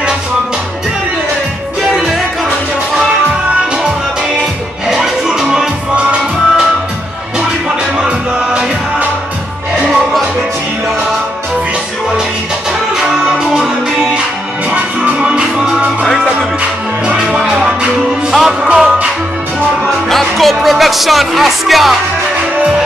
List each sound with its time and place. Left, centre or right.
4.8 s music: centre
5.9 s music: right
13.0 s music: centre
17.2 s music: centre
18.3 s music: centre
20.1 s music: centre